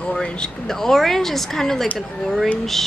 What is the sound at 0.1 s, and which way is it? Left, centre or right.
Speech, centre.